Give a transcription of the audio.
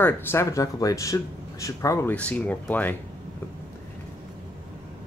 Savage Knuckleblade should probably see more play.